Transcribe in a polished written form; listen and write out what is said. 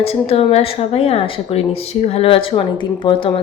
আছেন তো আমরা সবাই? আশা করি নিশ্চয়ই ভালো আছো। অনেকদিন পর তোমাদের।